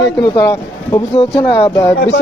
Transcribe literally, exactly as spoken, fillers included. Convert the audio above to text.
কিন্তু তারা উপস্থিত হচ্ছেন। আহ,।